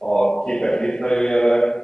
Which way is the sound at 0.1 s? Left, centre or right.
Left.